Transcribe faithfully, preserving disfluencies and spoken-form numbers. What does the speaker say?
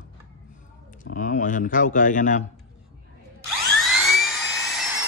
Đó, ngoại hình khá ok nha anh em.